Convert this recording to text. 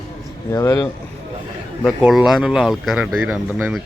ഏതായാലും ഇതാ കൊള്ളാനുള്ള ആൾക്കാരുണ്ട് ഈ രണ്ടെണ്ണം.